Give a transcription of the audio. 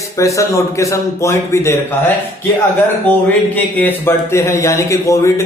Special notification point भी दे रखा है कि अगर कोविड के केस बढ़ते हैं, यानी कि कोविड।